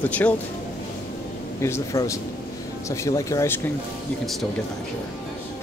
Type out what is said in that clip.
The chilled, here's the frozen. So if you like your ice cream, you can still get that here.